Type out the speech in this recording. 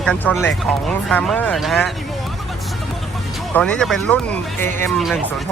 กันชนเหล็กของ Hamer นะฮะ ตัวนี้จะเป็นรุ่น AM 106